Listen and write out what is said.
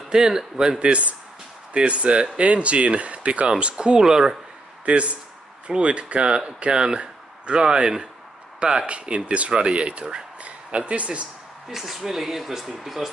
Then when this engine becomes cooler, this fluid can drain back in this radiator. And this is really interesting because